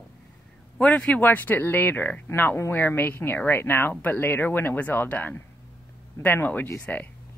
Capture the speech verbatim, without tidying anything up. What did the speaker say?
What if he watched it later? Not when we were making it right now, but later when it was all done. Then what would you say?